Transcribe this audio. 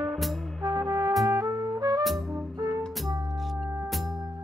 (no speech)